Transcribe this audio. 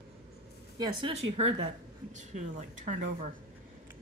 Yeah, as soon as she heard that, she was like turned over.